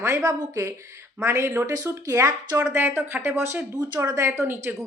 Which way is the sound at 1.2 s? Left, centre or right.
Right.